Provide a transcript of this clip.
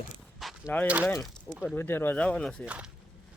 નાળિયેર લઈને ઉપર વધેરવા જવાનું છે.